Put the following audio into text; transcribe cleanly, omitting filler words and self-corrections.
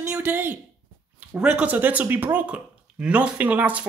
New day. Records are there to be broken. Nothing lasts.